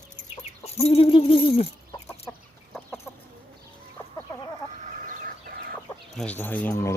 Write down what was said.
Biraz daha yem.